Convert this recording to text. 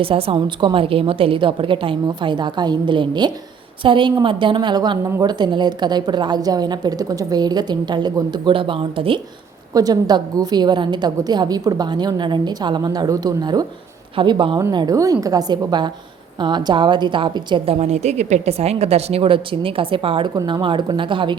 సౌండ్స్కో మరికేమో తెలీదు, అప్పటికే టైము 5 దాకా అయిందిలేండి. సరే ఇంక మధ్యాహ్నం ఎలాగో అన్నం కూడా తినలేదు కదా, ఇప్పుడు రాగి జావ అయినా పెడితే కొంచెం వేడిగా తింటాడులే, గొంతుకు కూడా బాగుంటుంది, కొంచెం దగ్గు ఫీవర్ అన్నీ తగ్గుతాయి. హవి ఇప్పుడు బాగానే ఉన్నాడండి, చాలామంది అడుగుతూ ఉన్నారు, హవి బాగున్నాడు. ఇంకా కాసేపు జావాది తాపిచ్చేద్దామని అయితే పెట్టేసా. ఇంకా దర్శిని కూడా వచ్చింది, కాసేపు ఆడుకున్నాము. ఆడుకున్నాక హవికి